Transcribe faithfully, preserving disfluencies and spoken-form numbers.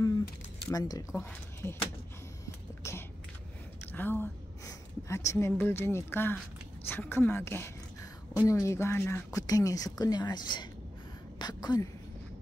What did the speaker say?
만들고 이렇게. 아우, 아침에 물 주니까 상큼하게. 오늘 이거 하나 구탱에서 꺼내왔어요. 팝콘.